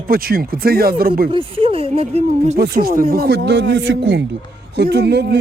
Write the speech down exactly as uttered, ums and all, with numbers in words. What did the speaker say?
Відпочинку. Це я Ми тут зробив. присіли на дві минути. Ми ж нічого не Послухайте, ви хоч на одну ламаємо. Секунду. Хоч на одну.